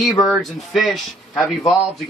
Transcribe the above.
Seabirds and fish have evolved to